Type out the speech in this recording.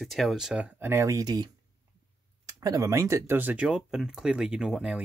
Tell it's an LED. But never mind, it does the job, and clearly you know what an